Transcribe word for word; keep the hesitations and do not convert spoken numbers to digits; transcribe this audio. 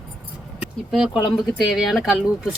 இப்போ குழம்புக்கு தேவையான கல் உப்பு.